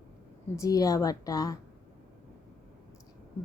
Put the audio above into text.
জিরা বাটা।